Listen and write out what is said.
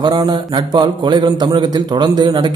தவறான நட்பால் கொலைகளும் தமிழகத்தில் தொடர்ந்து.